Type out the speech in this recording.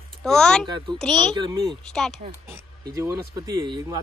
2 काय तू 3 केलं मी. स्टार्ट. ही जी वनस्पती आहे एक.